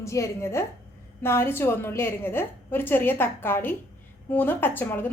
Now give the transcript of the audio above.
ഇഞ്ചി അരിഞ്ഞത്, 4 ചുവന്നുള്ളി അരിഞ്ഞത്, ഒരു ചെറിയ തക്കാളി, 3 പച്ചമുളക്.